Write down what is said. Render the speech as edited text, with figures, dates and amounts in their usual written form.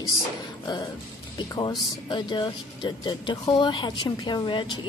Because the whole hatching period.